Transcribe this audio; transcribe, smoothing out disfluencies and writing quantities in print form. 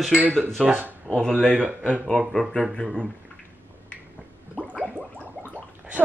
Zoals onze leven.